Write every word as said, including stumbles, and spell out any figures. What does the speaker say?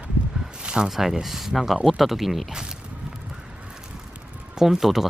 山菜です。なんか折った時に、ポンと音が。